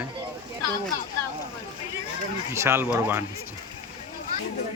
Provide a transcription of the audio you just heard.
বিশাল বড় বাহন এসছে।